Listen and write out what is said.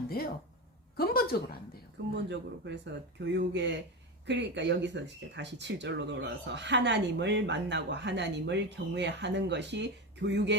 돼요. 근본적으로 안 돼요. 근본적으로 그래서 교육에 그러니까 여기서 진짜 다시 7절로 돌아와서 하나님을 만나고 하나님을 경외하는 것이 교육의.